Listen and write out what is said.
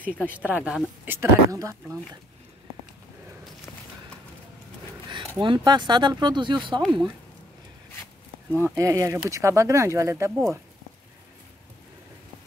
Fica estragando a planta. O ano passado ela produziu só uma. É a jabuticaba grande, olha, tá boa.